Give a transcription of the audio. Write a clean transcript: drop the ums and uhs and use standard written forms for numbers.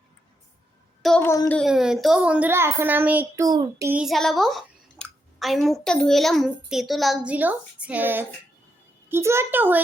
তো বন্ধুরা, এখন আমি একটু টিভি চালাবো। আমি মুখটা ধুয়ে এলাম, মুখ তেতো লাগছিল, হ্যাঁ, কিছু একটা হয়ে।